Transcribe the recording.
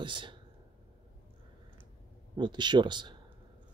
Вот еще раз.